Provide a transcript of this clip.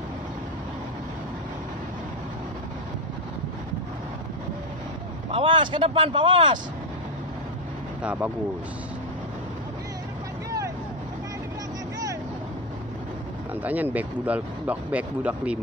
Pawas ke depan, pawas. Nah, bagus. Tantanya back budak lima.